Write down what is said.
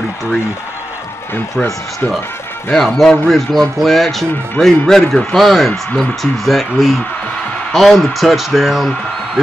33. Impressive stuff. Now, Marvin Ridge going play action. Braden Rediger finds number 2, Zach Lee, on the touchdown.